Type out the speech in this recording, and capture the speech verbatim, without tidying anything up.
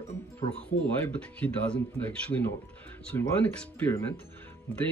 for whole life, but he doesn't actually know it. So in one experiment, they